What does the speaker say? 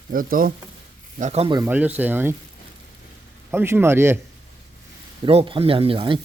이것도 약한 불에 말렸어요. 30마리에 로 판매합니다.